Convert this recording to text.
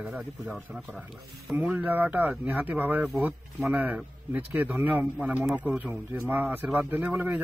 ଜାଗାରେ ଆଜି ପୂଜା ଅର୍ଚ୍ଚନା କରାହେଲା। ମୂଳ ଜାଗାଟା ନିହାତି ଭାବେ ବହୁତ ମାନେ ନିଜକେ ଧନ୍ୟ ମାନେ ମନେ କରୁଛୁଁ ଯେ ମା ଆଶୀର୍ବାଦ ଦେଲେ ବୋଲେ।